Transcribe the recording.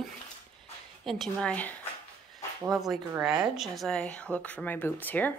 Into my lovely garage as I look for my boots here.